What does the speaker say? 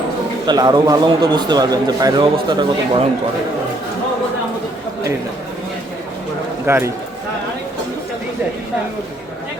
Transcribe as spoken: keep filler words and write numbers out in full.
তাহলে আরও ভালো মতো বুঝতে পারবেন যে বাইরের অবস্থাটা কত ভয়ঙ্কর। এই যে গাড়ি।